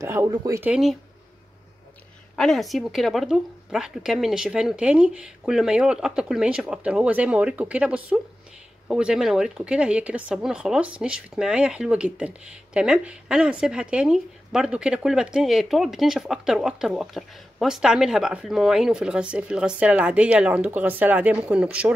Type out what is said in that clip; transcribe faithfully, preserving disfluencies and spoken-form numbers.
هقول لكم إيه تاني، أنا هسيبه كده برده براحته يكمل نشفانه تاني، كل ما يقعد أكتر كل ما ينشف أكتر. هو زي ما وريتكم كده، بصوا هو زي ما أنا وريتكم كده، هي كده الصابونه خلاص نشفت معايا حلوة جدا. تمام. أنا هسيبها تاني برده كده، كل ما بتقعد بتنشف أكتر وأكتر وأكتر، واستعملها بقى في المواعين وفي الغس... في الغسالة العادية. لو عندكم غسالة عادية ممكن نبشرها.